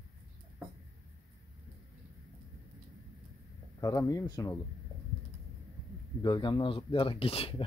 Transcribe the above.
Karam iyi misin oğlum? Gölgemden zıplayarak geçiyor.